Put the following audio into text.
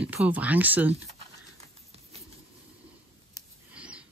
På vrangsiden.